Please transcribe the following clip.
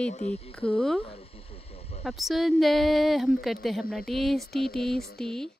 देखो, अब सुंदर हम करते हैं अपना टेस्टी टेस्टी।